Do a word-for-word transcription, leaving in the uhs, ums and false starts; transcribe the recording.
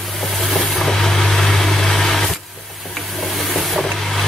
(no speech)